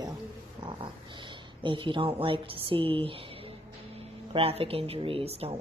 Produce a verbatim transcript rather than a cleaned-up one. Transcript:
Uh, if you don't like to see graphic injuries, don't.